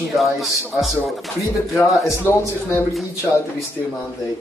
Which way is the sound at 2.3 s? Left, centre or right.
Left.